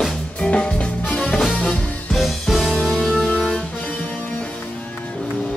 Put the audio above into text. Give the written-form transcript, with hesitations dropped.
(no speech)